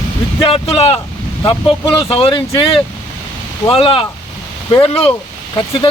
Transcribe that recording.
విద్యార్థుల తప్పొప్పులు సవరించి వాళ్ళ పేర్లు ఖచ్చితంగా.